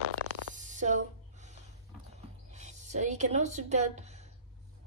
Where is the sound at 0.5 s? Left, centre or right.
Right.